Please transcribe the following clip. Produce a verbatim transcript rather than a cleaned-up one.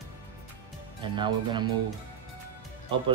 And now we're gonna move up a